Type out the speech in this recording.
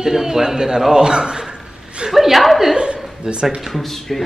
Didn't blend it at all. Well, yeah, I did. There's like two straight.